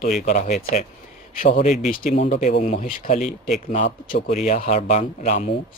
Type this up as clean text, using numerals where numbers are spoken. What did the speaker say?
তৈরি করা হয়েছে। শহরের ২০টি মণ্ডপ এবং মহেশখালী, টেকনাফ, চকরিয়া, হারবাং, রামু,